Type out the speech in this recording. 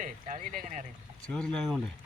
ചളിയിലെങ്ങനെ അറിയാം? ചേറില്ലായതുകൊണ്ടേ.